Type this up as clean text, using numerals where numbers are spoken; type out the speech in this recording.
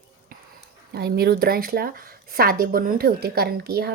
आणि मी रुद्रांशला साधे बनवून ठेवते, कारण की हा.